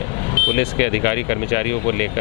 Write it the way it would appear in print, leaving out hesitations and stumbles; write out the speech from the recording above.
Police के अधिकारी कर्मचारियों को लेकर।